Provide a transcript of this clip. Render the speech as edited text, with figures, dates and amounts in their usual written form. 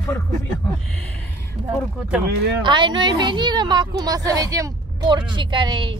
Porcul meu. Porcul tău. Ai, noi venirăm acum să vedem porcii care.